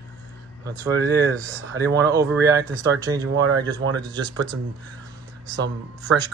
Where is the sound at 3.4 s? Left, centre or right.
Right.